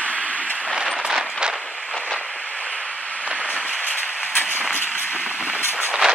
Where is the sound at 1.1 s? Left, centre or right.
Right.